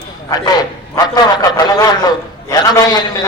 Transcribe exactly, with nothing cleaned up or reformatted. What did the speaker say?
అంటే మొత్తం ఒక పలుగోళ్ళు ఎనభై ఎనిమిది.